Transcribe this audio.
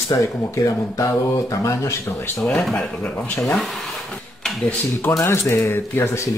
De cómo queda montado, tamaños y todo esto, ¿vale? Vale, pues bueno, vamos allá. De siliconas, de tiras de silicona.